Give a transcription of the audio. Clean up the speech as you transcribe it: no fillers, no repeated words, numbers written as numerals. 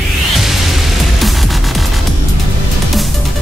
(no speech)